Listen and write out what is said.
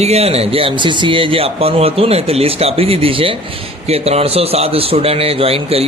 ગયા ને, જે એમસીસીએ જે આપવાનું હતું ને તે લિસ્ટ આપી દીધી છે કે 307 સ્ટુડન્ટે જોઈન કર્યું.